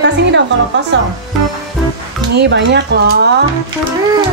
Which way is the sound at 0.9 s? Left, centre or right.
Right.